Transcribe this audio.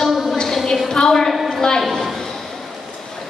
Which can give power and life.